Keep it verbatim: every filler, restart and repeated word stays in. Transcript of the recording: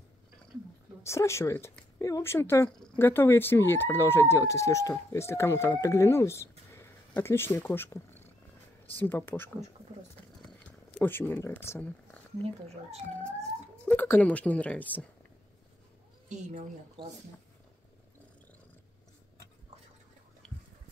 Сращивает. И, в общем-то, готова и в семье это продолжать делать, если что. Если кому-то она приглянулась. Отличная кошка. Симпапошка. Кошка просто. Очень мне нравится она. Мне тоже очень нравится. Ну, как она может не нравиться? И имя у нее классное.